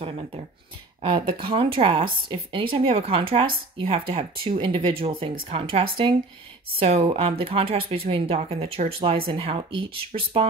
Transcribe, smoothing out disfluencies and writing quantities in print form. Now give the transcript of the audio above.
What I meant there. The contrast, if anytime you have a contrast, you have to have two individual things contrasting. So the contrast between Doc and the church lies in how each responds.